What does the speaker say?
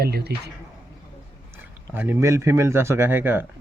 आणली होती. आणि मेल फिमेलचं असं काय आहे का?